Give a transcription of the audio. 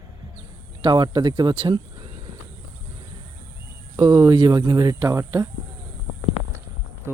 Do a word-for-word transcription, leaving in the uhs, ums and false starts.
টাওয়ারটা দেখতে পাচ্ছেন, ওই যে বাগ্নিবাড়ির টাওয়ারটা।